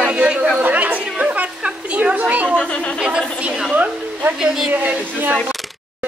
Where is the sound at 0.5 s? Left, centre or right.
Right.